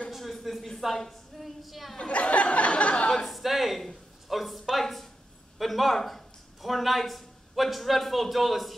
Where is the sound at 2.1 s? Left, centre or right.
Left.